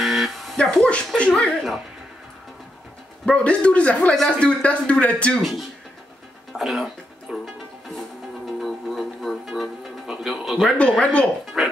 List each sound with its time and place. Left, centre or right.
0.0 s a sound: centre
0.7 s a sound: centre
1.1 s chuckle: centre
3.3 s speech: centre
5.4 s speech: centre
6.5 s music: centre
8.5 s music: centre
10.8 s speech: centre
11.6 s music: centre